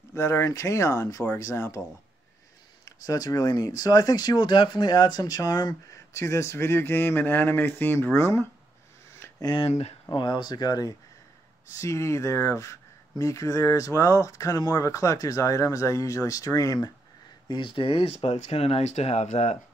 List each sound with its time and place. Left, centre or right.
0.1 s speech: left
2.8 s speech: left
6.1 s speech: left
9.4 s speech: left
11.7 s speech: left
17.5 s speech: left